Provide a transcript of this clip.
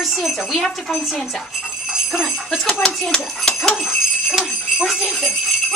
Santa? We have to find Santa. Come on, let's go find Santa. Come on, come on. Where's Santa?